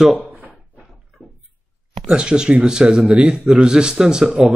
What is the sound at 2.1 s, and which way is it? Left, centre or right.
Speech, centre.